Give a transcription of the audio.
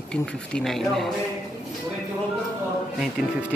1959. 1959.